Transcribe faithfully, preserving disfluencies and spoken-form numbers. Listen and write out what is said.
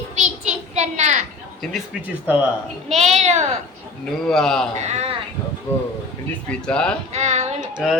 Speech ఇస్తున్నా. Hindi speech ఇస్తావా? నేను. నువ్వా? ఆ, అబ్బో, హిందీ స్పీచా? ఆ, అవును. ఆ.